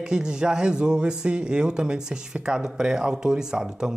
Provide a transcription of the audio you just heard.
Que já resolve esse erro também de certificado pré-autorizado. Então,